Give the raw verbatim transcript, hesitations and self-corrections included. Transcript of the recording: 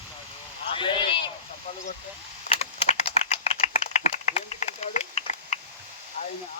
చప్పట్లు కొట్టే ఎందుకు వింటాడు ఆయన?